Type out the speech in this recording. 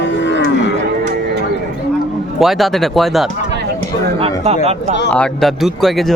কয় দাঁত এটা? কয় দাঁত? 8 দাঁত। দুধ কয় কেজি?